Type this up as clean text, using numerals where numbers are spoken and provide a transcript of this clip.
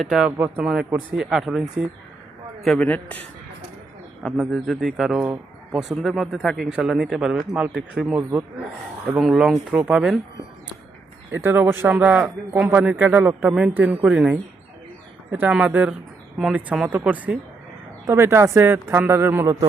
এটা বর্তমানে করছি 18 ইঞ্চি ক্যাবিনেট। আপনাদের যদি কারো পছন্দের মধ্যে থাকে ইনশাল্লাহ নিতে পারবেন। মাল টেকসই মজবুত এবং লং থ্রো পাবেন। এটার অবশ্য আমরা কোম্পানির ক্যাটালগটা মেনটেন করি নাই, এটা আমাদের মন ইচ্ছা মতো করছি। তবে এটা আছে থান্ডারের মূলত।